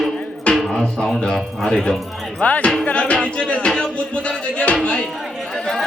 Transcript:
હા, સાઉન્ડ, હા, રિધમ. તમે નીચે બેસી જાઓ પોતપોતાની જગ્યા પર ભાઈ.